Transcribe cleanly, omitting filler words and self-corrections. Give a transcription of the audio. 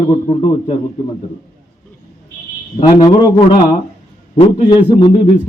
కొట్టుకుంటూ వచ్చారు ముఖ్యమంత్రులు. దాన్ని ఎవరూ కూడా పూర్తి చేసి ముందుకు తీసుకు.